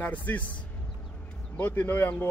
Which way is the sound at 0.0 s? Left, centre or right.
Left.